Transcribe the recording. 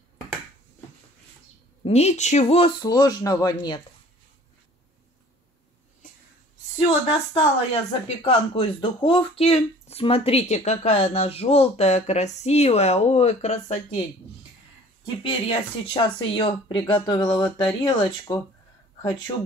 Ничего сложного нет. Все, достала я запеканку из духовки. Смотрите, какая она желтая, красивая. Ой, красотень. Теперь я сейчас ее приготовила в тарелочку. Хочу